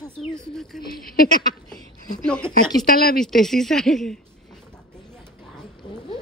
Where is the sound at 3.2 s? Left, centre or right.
Centre.